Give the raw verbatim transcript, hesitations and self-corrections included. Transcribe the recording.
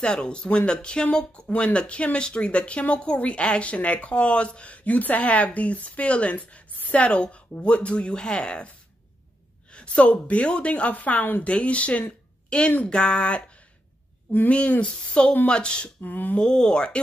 Settles, when the chemical, when the chemistry, the chemical reaction that caused you to have these feelings settle, what do you have? So building a foundation in God means so much more. It